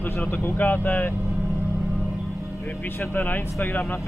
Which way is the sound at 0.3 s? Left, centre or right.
Left.